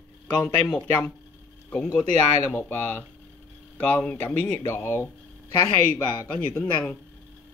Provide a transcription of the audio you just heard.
Con Tem 100 cũng của TI là một con cảm biến nhiệt độ khá hay và có nhiều tính năng.